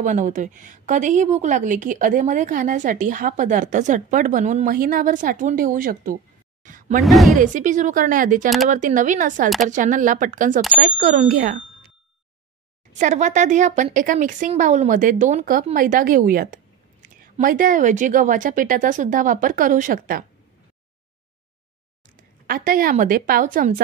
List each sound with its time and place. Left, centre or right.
0.0 s speech: right
7.0 s a woman's voice: centre
7.3 s speech: right
12.9 s speech: right
22.5 s speech: right